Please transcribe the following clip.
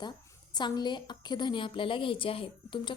चांगले अख्खे धने आपल्याला घ्यायचे आहेत. तुमच्या.